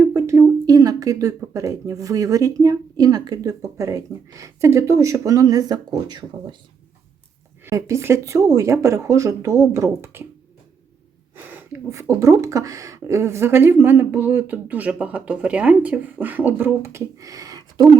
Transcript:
Петлю і накидую попереднє, виворітня і накидую попереднє. Це для того, щоб воно не закочувалось. Після цього я переходжу до обробки. Обробка, взагалі в мене було тут дуже багато варіантів обробки, в тому